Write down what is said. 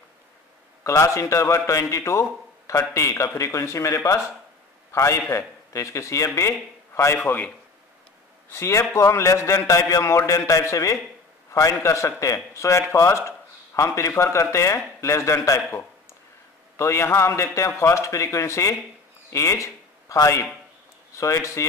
Class interval 20 to 30 का frequency मेरे पास 5 है, तो इसकी CF भी 5 होगी। CF को हम less than type या more than type से भी फाइंड कर सकते हैं। सो एट फर्स्ट हम प्रीफर करते हैं less than type को। तो यहाँ हम देखते हैं first frequency is 5, so its.